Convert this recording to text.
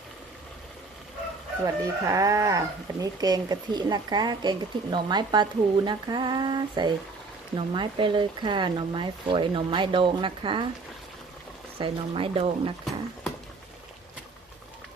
สวัสดีค่ะ วันนี้แกงกะทินะคะ แกงกะทิหน่อไม้ปลาทูนะคะ ใส่หน่อไม้ไปเลยค่ะ หน่อไม้ฝอยหน่อไม้ดองนะคะ ใส่หน่อไม้ดองนะคะ